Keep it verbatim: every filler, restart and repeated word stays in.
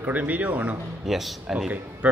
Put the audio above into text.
Recording video or no? Yes, I need. Okay.